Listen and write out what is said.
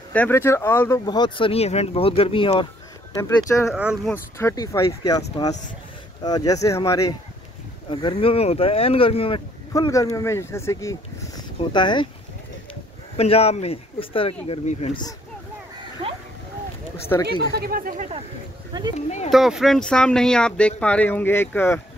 Temperature all तो बहुत सनी है फ्रेंड्स, बहुत गर्मी है और टेम्परेचर ऑलमोस्ट 35 के आसपास, जैसे हमारे गर्मियों में होता है, एन गर्मियों में, फुल गर्मियों में जैसे कि होता है पंजाब में, उस तरह की गर्मी फ्रेंड्स, उस तरह की। तो फ्रेंड्स सामने ही आप देख पा रहे होंगे एक।